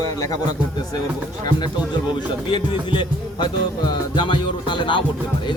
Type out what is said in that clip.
লেখাপড়া করতেছে, ওর সামনে একটা উজ্জ্বল ভবিষ্যৎ, বিয়ে দিয়ে দিলে হয়তো জামাই ওর তাহলে নাও করতে পারে। এই।